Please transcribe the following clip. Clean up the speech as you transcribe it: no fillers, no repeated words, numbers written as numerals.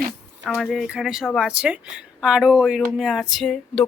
আমাদের এখানে সব আছে, আরও ওই রুমে আছে।